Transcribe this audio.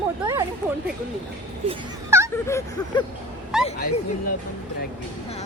होतोय आणि फोन फेकून दिला. आयफोनला पण क्रॅक गेली.